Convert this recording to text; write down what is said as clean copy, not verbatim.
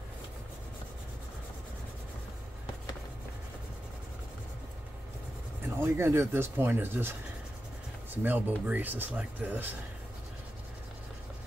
And all you're going to do at this point is just some elbow grease, just like this.